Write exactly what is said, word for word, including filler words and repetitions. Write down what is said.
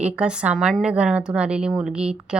एका सामान्य घराण्यातून आलेली मुलगी इतक्या.